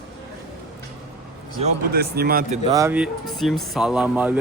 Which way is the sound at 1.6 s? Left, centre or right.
Right.